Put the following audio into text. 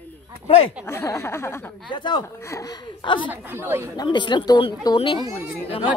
Pre. Yasaw. Namdes lang tuni.